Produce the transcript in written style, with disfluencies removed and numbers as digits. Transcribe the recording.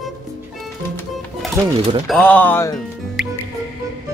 표정이 왜 그래? 아.